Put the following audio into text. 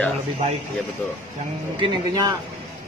Lebih baik. Iya, betul. Yang mungkin intinya.